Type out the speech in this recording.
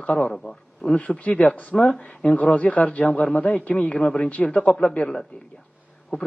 Qarori bor. Uni subsidiya qismi inqirozga qarshi jamg'armadan 2021-yilda qoplab beriladi deyilgan.